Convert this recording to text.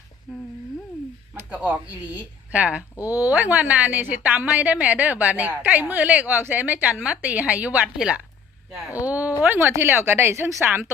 อืม มันก็ออกอีหลี ค่ะ โอ้ยงวดหน้านี่สิตามไม่ได้แม่เด้อบัดนี้ จ้า ใกล้มือเลขออกเสียแม่จันมาตีให้อยู่วัดพี่ล่ะ จ้า โอ้ยงวดที่แล้วก็ได้ทั้งสาม